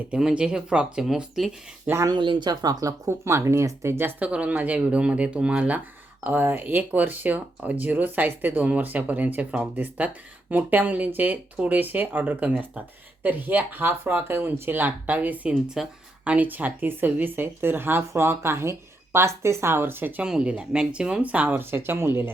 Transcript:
ते म्हणजे हे फ्रॉकचे मोस्टली लहान मुलींच्या फ्रॉकला खूप मागणी असते. जास्त करून माझ्या व्हिडिओमध्ये तुम्हाला 1 वर्ष 0 साईज ते 2 वर्षापर्यंतचे फ्रॉक दिसतात. मोठ्या मुलींचे थोडेसे ऑर्डर कमी असतात. तर हा फ्रॉक आहे, उंचीला 28 इंच आणि छाती 26 आहे. तर हा फ्रॉक आहे 5 ते 6 वर्षाच्या मुलीला, मॅक्झिमम 6 वर्षाच्या मुलीला.